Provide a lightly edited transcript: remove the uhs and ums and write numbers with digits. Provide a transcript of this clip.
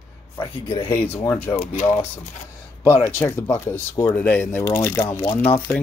If I could get a Hayes orange, that would be awesome. But I checked the Buccos score today, and they were only down 1-0.